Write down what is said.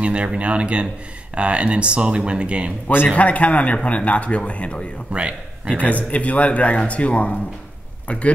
In there every now and again, and then slowly win the game. Well, you're kind of counting on your opponent not to be able to handle you. Right. Because if you let it drag on too long, a good